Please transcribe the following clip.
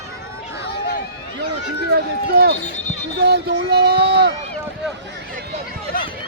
지현아 준비해야 돼. 수성! 수성 더 올라와!